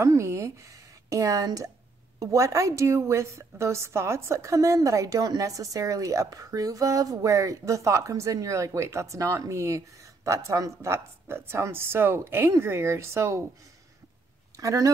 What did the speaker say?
Me. And what I do with those thoughts that come in that I don't necessarily approve of, where the thought comes in, you're like, wait, that's not me. That sounds so angry or so, I don't know.